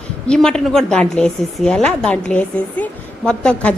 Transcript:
ఈ మటన్ కూడా దాంట్లో వేసేసేయాల. దాంట్లో వేసేసి మొత్తం.